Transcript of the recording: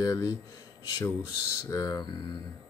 Clearly shows.